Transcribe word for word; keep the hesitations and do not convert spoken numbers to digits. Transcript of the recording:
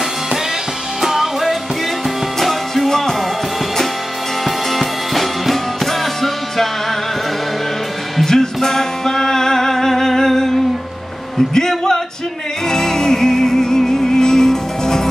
Can't always get what you want. But if you try sometime, you just might find you get what you need.